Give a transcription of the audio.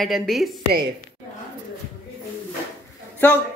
And be safe. So.